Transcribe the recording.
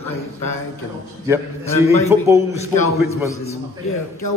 Bag and Yep. So you need football, sport equipment. Yeah.